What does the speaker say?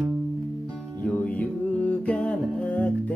余裕がなくて。